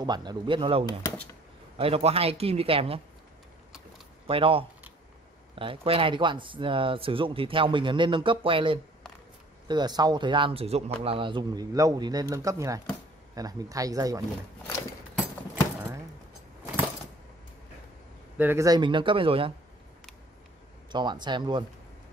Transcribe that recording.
Bẩn là đủ biết nó lâu nhỉ. Đây nó có hai kim đi kèm nhé. Que đo. Đấy, que này thì các bạn sử dụng thì theo mình là nên nâng cấp que lên. Tức là sau thời gian sử dụng hoặc là dùng thì lâu thì nên nâng cấp như này. Đây này, mình thay dây các bạn nhìn này. Đấy. Đây là cái dây mình nâng cấp lên rồi nhá. Cho bạn xem luôn.